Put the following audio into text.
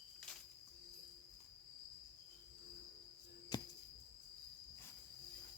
(no speech)